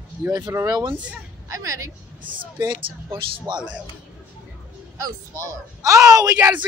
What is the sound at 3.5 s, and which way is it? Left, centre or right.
Speech, right.